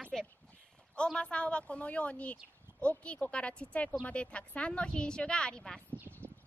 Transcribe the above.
せん。お馬さんはこのように大きい子からちっちゃい子までたくさんの品種があります。